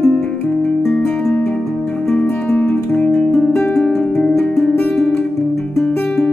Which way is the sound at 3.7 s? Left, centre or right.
Centre.